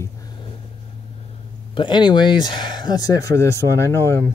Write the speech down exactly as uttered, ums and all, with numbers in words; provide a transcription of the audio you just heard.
But anyways, that's it for this one. I know I'm